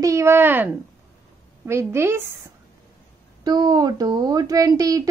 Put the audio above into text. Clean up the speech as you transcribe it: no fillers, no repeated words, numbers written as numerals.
21. With this 2 2 22.